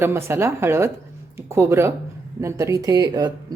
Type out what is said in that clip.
गरम मसाला, हळद, खोबरं, नंतर इथे.